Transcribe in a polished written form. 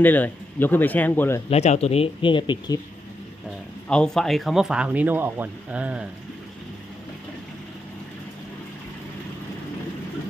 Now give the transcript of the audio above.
ได้เลย ยกขึ้นไปแช่ข้างบนเลย แล้วจะเอาตัวนี้พี่จะปิดคลิป เอาฝาไอ้คำว่าฝาของนิโน่ออกก่อน